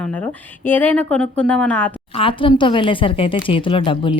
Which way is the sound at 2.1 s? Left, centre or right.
Left.